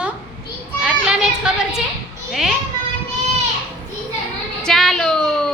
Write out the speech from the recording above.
આટલાને જ ખબર છે? હે, ચાલો.